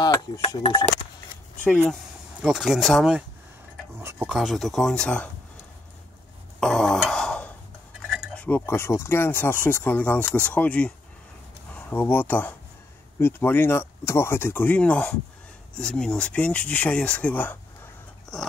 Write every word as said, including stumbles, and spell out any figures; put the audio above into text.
Tak, już się rusza. Czyli odkręcamy. Już pokażę do końca. O, śrubka się odkręca, wszystko elegancko schodzi. Robota miód malina, trochę tylko zimno. Z minus pięć dzisiaj jest chyba.